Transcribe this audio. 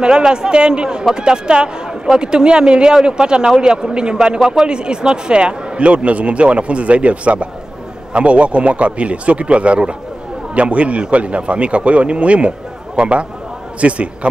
Wamelala stendi wakitafuta, wakitumia miili yao ili kupata nauli ya kurudi nyumbani. Kwa kweli it's not fair. Leo tunazungumzia wanafunzi zaidi ya 7,000 ambao wako mwaka wa pili, sio kitu wa dharura. Jambo hili lilikuwa linafahamika. Kwa hiyo ni muhimu kwamba sisi kama